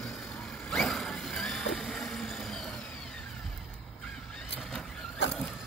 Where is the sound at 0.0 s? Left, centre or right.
Centre.